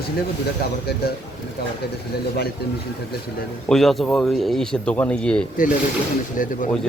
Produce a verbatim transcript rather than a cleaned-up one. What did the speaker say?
সিলাইবো, দুটা কাভার কাটটা, কাভার কাটটা সিলাইলে, বাড়িতে মেশিন থাকলে সিলাইবো। ওই যে অথবা ওই ইসের দোকানে গিয়ে, টেলারের দোকানে সিলাইতে পারবে। ওই যে।